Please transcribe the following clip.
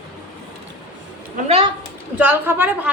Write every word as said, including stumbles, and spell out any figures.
আমরা জলখাবারে ভাত।